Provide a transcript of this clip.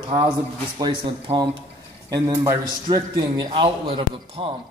Positive displacement pump, and then by restricting the outlet of the pump,